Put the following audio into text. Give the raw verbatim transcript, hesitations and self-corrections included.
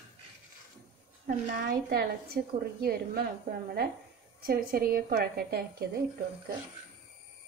നന്നായി തിളച്ച് കുറുകി വരുമ്പോൾ നമുക്ക് നമ്മുടെ ചെറിയ ചെറിയ കുഴക്കട്ടയാക്കിയത് ഇട്ട് കൊടുക്കുക.